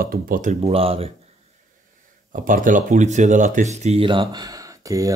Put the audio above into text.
Fatto un po' tribulare, a parte la pulizia della testina che